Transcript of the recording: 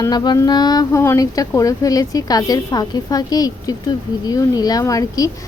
রান্নাবান্না অনেকটা করে ফেলেছি, কাজের ফাঁকে ফাঁকে একটু একটু ভিডিও নিলাম আর কি।